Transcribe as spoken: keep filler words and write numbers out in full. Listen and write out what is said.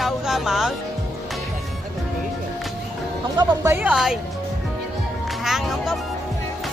Đâu ra mợ? Không có bông bí rồi. Hàng không có.